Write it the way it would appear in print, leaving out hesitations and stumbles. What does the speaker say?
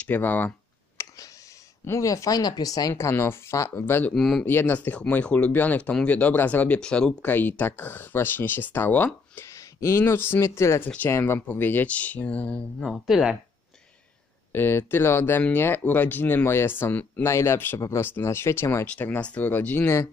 Śpiewała. Mówię, fajna piosenka, no jedna z tych moich ulubionych, to mówię, dobra, zrobię przeróbkę i tak właśnie się stało. I no w sumie tyle, co chciałem wam powiedzieć. No, tyle. Tyle ode mnie. Urodziny moje są najlepsze po prostu na świecie, moje 14 urodziny.